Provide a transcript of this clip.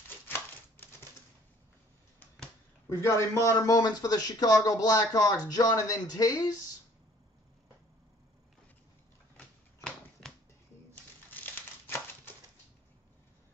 We've got a Modern Moments for the Chicago Blackhawks, Jonathan Toews.